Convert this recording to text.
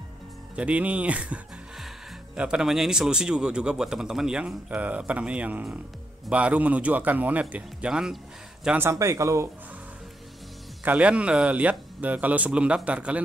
Jadi ini apa namanya, ini solusi juga buat teman-teman yang apa namanya, yang baru menuju akan monet ya. Jangan sampai kalau kalian lihat kalau sebelum daftar kalian